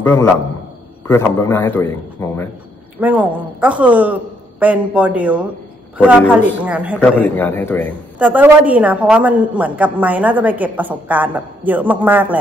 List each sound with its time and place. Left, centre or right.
0.0 s a man's voice: centre
3.0 s a woman's voice: centre
7.0 s a man's voice: centre
8.2 s a woman's voice: centre